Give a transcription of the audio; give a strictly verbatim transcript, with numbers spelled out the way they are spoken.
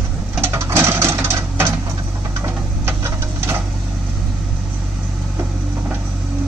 (no speech)